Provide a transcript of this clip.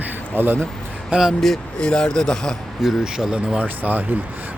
Alanı. Hemen bir ileride daha yürüyüş alanı var, sahil.